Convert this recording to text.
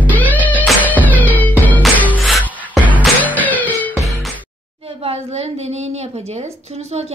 Ve bazıların deneyini yapacağız. Turnusol.